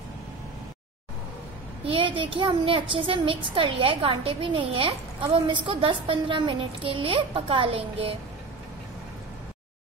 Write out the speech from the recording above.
ये देखिए हमने अच्छे से मिक्स कर लिया है, गांठे भी नहीं है। अब हम इसको 10-15 मिनट के लिए पका लेंगे।